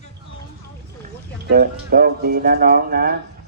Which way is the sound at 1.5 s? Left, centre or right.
Right.